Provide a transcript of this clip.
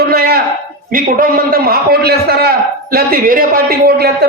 ఉన్నాయా? మీ కుటుంబం అంతా మాకు ఓట్లు వేస్తారా, లేకపోతే వేరే పార్టీకి ఓట్లు వేస్తారా?